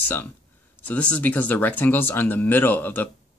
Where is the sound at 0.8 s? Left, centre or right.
Centre.